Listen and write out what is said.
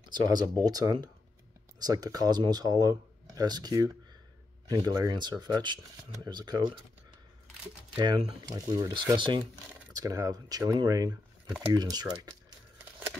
So it has a Boltund. It's like the Cosmos Holo, SQ, and Galarian Sirfetch'd. There's the code. And like we were discussing, it's going to have Chilling Reign and Fusion Strike.